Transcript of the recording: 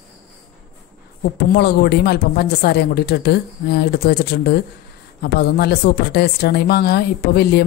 ഉപ്പും മുളക് പൊടിയും അല്പം പഞ്ചസാരയും കൂടി ഇട്ടിട്ട് എടുത്തു വെച്ചിട്ടുണ്ട്. അപ്പോൾ അത് നല്ല സൂപ്പർ ടേസ്റ്റാണ്. ഈ മാങ്ങ ഇപ്പോൾ വലിയ